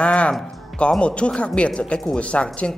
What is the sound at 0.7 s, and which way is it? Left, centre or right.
A woman's voice, left.